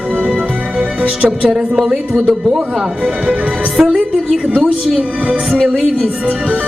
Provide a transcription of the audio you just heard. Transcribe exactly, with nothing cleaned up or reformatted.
Щоб через молитву до Бога вселити в їх душі сміливість.